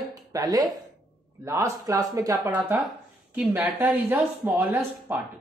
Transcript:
पहले last class में क्या पढ़ा था कि matter is a smallest particle.